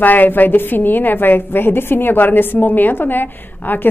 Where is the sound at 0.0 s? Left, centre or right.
Left.